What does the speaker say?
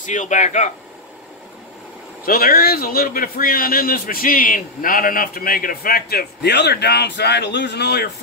Seal back up. So there is a little bit of Freon in this machine, not enough to make it effective. The other downside of losing all your